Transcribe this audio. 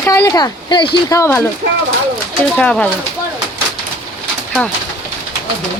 খাইলে খা, শিল খাওয়া ভালো, শিল খাওয়া ভালো, খা।